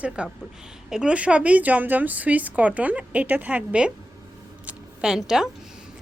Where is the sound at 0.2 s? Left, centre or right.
Centre.